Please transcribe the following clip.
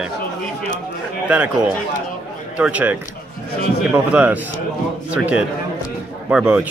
Tentacool, Torchic, Hippopotas, Circuit, Barboach.